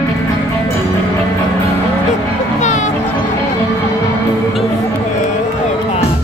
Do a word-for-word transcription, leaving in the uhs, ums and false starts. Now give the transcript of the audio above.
เออ